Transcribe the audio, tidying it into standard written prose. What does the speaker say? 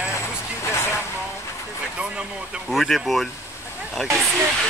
Tout ce qui descend monte. Fait que là, on a monté. Ou des boules. OK.